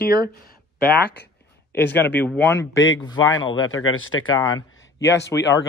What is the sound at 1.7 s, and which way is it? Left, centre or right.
Speech, left.